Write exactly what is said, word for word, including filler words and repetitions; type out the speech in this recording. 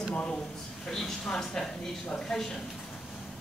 Models for each time step in each location.